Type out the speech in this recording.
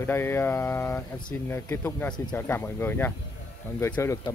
Tới đây em xin kết thúc nha, xin chào cả mọi người nha. Mọi người chơi được tầm.